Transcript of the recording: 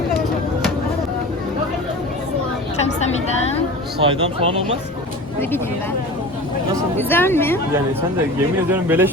Kamsahamnida. Saydam soğan olmaz. Ne bileyim ben. Nasıl? Güzel mi? Yani sen de yemin ediyorum beleş.